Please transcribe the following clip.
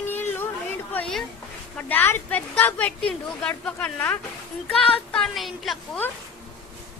నీళ్లు నిండిపోయి మా డాడీ పెద్దగా పెట్టిండు గడప కన్నా, ఇంకా వస్తాను ఇంట్లకు.